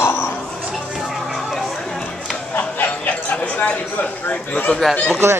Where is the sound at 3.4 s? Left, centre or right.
Left.